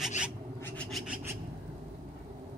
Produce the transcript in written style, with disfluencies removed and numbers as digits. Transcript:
(no speech)